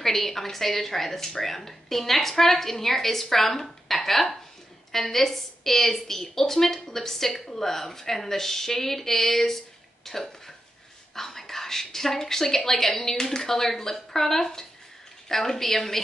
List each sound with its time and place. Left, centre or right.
0.0 s speech: centre